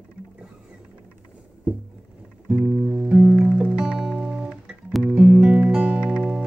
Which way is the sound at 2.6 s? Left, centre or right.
Right.